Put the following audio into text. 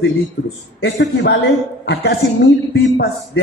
De litros. Esto equivale a casi 1000 pipas de